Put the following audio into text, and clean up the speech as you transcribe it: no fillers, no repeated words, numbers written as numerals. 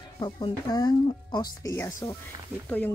Papuntang Austria. So, ito yung